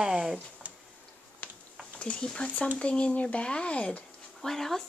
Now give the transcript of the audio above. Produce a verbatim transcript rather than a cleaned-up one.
Did he put something in your bed? What else?